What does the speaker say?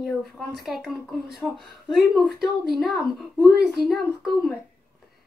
Over. Anders kijk ik mijn comments van Remo, vertel die naam. Hoe is die naam gekomen?